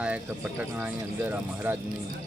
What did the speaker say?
એક પટકણાની અંદર આ મહારાજની.